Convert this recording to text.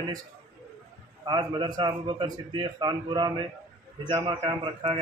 आज मदरसा अबू बकर सिद्दीक खानपुरा में हिजामा कैंप रखा गया।